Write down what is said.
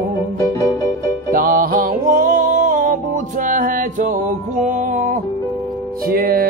当我不再走过街。